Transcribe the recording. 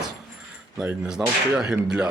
Навіть не знав, що я гендля.